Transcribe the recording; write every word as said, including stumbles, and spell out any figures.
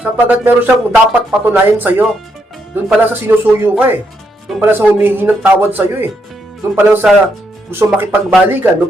Sapagkat meron siyang dapat patunayan sa'yo. Doon pala sa sinusuyo ka eh. Doon pala sa humihingi ng tawad sa'yo eh. Doon pala sa gusto makipagbalikan. Doon.